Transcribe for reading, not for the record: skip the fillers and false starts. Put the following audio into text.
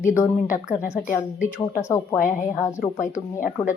अगदी 2 मिनिटात करण्यासाठी अगदी छोटासा उपाय आहे. हा जर उपाय तुम्ही आठवड्यात.